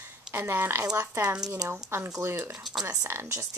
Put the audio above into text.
And then I left them, you know, unglued on this end just